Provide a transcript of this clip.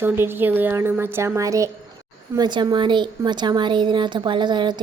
ാണ് മച്ചാമാരെ. മച്ചാമാരെ, ഇതിനകത്ത് പലതരത്തിൽ.